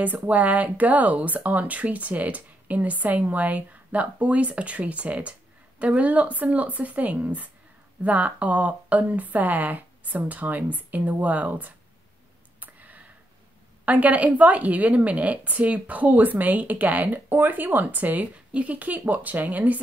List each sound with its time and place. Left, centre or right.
0.0 s speech: right
12.5 s a sound: right
13.8 s speech: right